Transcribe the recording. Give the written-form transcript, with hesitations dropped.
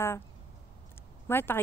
Ouais, par